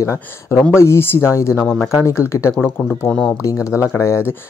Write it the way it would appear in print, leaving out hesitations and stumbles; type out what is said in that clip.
ரொம்ப ஈஸி தான் இது. நம்ம மெக்கானிக்கல் கிட்ட கூட கொண்டு போகணும் அப்படிங்கிறதெல்லாம் கிடையாது.